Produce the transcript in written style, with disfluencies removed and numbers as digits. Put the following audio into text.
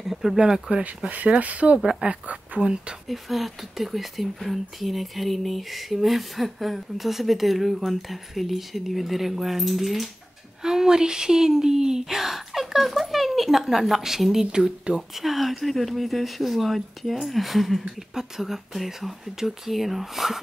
Il problema è che ora ci passerà sopra, ecco appunto. E farà tutte queste improntine carinissime. Non so se vedete lui quanto è felice di vedere Wendy. Amore, scendi! Ecco Wendy! No, no, no, scendi giù tu. Ciao, tu hai dormito su oggi, eh? Il pazzo che ha preso, il giochino.